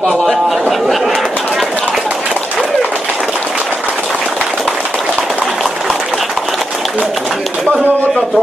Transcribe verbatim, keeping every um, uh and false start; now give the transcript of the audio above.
Ma sono.